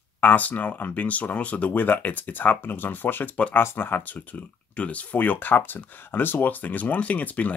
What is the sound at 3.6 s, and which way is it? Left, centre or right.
Speech, left.